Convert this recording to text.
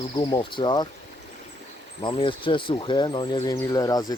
W gumowcach. Mam jeszcze suche, no nie wiem ile razy.